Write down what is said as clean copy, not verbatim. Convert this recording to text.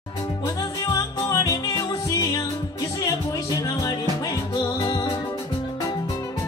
Wazazi wangu walinihusia jinsi ya kuishi na walimwengu.